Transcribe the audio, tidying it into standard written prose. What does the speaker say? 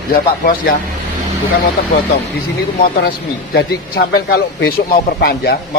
Ya Pak Bos ya, bukan motor botong. Di sini itu motor resmi. Jadi sampai kalau besok mau perpanjang, mau